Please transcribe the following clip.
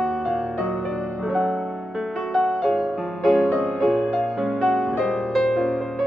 (no speech)